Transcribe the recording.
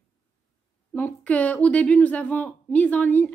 Donc, au début, nous avons mis en ligne.